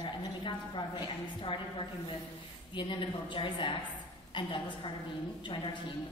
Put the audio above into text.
And then we got to Broadway and we started working with the inimitable Jerry Zaks and Douglas Carter Beane joined our team.